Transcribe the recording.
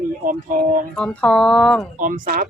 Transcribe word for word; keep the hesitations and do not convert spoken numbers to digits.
มีออมทอง ออมทอง ออมทรัพย์